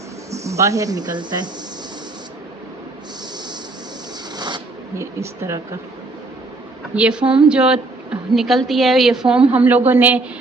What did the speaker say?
बाहर निकलता है। ये इस तरह का ये फोम जो निकलती है, ये फोम हम लोगों ने।